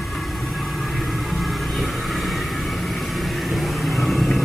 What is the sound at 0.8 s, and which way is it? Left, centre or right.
Vehicle, centre.